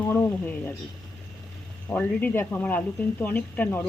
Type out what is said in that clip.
নরম হয়ে যাবে। অলরেডি দেখো আমার আলু কিন্তু অনেকটা নরম।